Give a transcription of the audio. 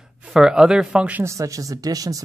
For other functions such as addition,